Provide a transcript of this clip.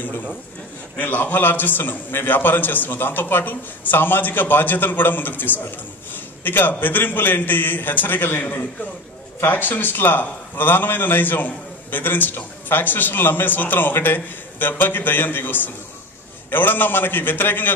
మేము లాభాలు ఆర్జిస్తున్నాం, మేము వ్యాపారం చేస్తున్నాం, దాంతోపాటు సామాజిక బాధ్యతను కూడా ముందుకు తీసుకెళ్తున్నాం. ఇక బెదిరింపులు ఏంటి, హెచ్చరికలు ఏంటి? ఫ్యాక్షనిస్టుల ప్రధానమైన నైజం బెదిరించడం. ఫ్యాక్షనిస్టులు నమ్మే సూత్రం ఒకటే, దెబ్బకి దయ్యం దిగొస్తుంది. ఎవడన్నా మనకి వ్యతిరేకంగా